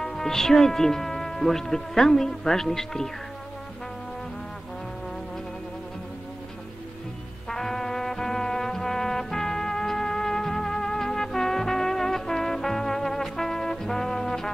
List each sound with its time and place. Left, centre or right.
0.0 s speech: centre
7.4 s music: centre